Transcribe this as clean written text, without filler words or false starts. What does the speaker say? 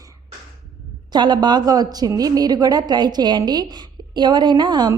చాలా బాగా వచ్చింది. మీరు కూడా ట్రై చేయండి. ఎవరైనా.